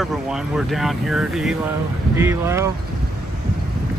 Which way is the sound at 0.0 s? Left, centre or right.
Centre.